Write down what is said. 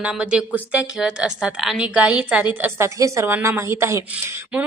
मध्ये कुस्त्या खेळत असतात आणि गायी चारीत असतात हे सर्वांना माहीत आहे. म्हणून.